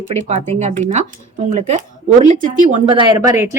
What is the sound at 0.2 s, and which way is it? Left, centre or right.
Speech, right.